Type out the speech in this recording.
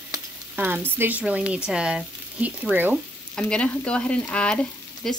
So they just really need to heat through. I'm gonna go ahead and add this.